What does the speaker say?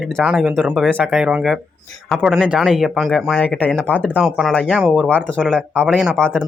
ஜானகி வந்து ரொம்பவே ஷாக்காயிருவாங்க. அப்போ உடனே ஜானகி கேட்பாங்க மாயா கிட்ட, என்னை பார்த்துட்டு தான் போனாளா, ஏன் அவள் ஒரு வார்த்தை சொல்லலை, அவளையும் நான் பார்த்துருந்தேன்.